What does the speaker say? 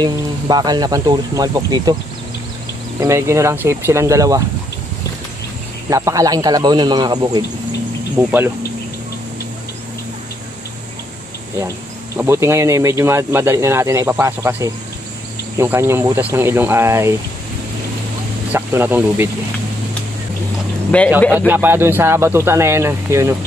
Yung bakal na pantulos sumalpok dito. Eh, medyo na lang safe silang dalawa. Napakalaking kalabaw ng mga kabukid. Bupalo. Ayan. Mabuti ngayon eh medyo madali na natin na ipapasok kasi yung kanyang butas ng ilong ay sakto na tong lubid. Shout out nga pala dun sa batuta na yan. Yun, oh.